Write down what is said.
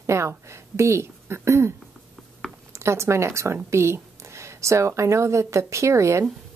Now, B, that's my next one, B. So I know that the period